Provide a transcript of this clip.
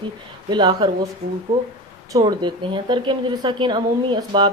बिलाखिर वो स्कूल को छोड़ देते हैं। तर्क मदरसा के अमूमी असबाब।